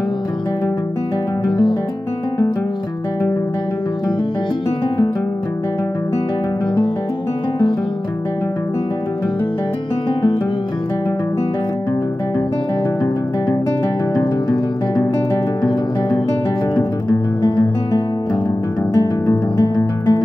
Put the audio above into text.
(no speech)